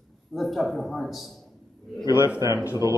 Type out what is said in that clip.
Lift up your hearts. We lift them to the Lord.